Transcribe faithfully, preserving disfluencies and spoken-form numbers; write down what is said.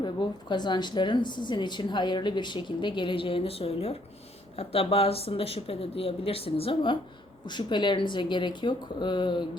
Ve bu kazançların sizin için hayırlı bir şekilde geleceğini söylüyor. Hatta bazısında şüphe de duyabilirsiniz ama bu şüphelerinize gerek yok. Ee,